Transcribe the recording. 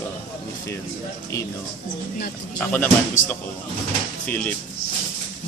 Ni Phil Ino. Ako naman gusto ko Philip.